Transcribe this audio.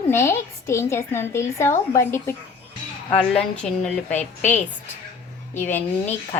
Next ఏం చేస్తున్నాను తెలుసా? బండి అల్లం చిన్నుల్లిపాయ పేస్ట్ ఇవన్నీ.